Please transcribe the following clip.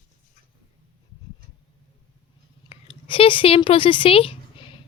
সেই সেম প্রসেসেই।